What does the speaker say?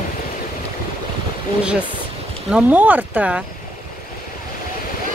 Ужас. Но morta.